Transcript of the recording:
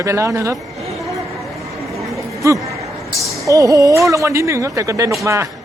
ไปแล้วนะครับ ฟึบ โอ้โหรางวัลที่หนึ่งครับแต่กระเด็นออกมา